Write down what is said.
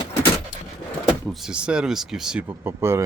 Тут всі сервіски, всі папери.